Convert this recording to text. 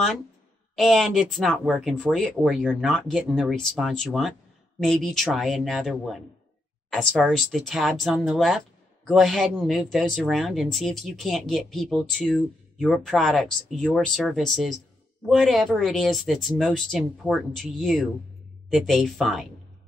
And it's not working for you, or you're not getting the response you want, maybe try another one. As far as the tabs on the left, go ahead and move those around and see if you can't get people to your products, your services, whatever it is that's most important to you that they find.